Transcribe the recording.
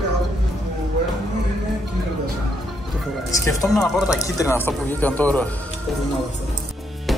Που έχουμε είναι Kim Kardashian. Το φοράει. Σκεφτόμουν να πάρω τα κίτρινα αυτά που βγήκαν τώρα. Εβδομάδα αυτά.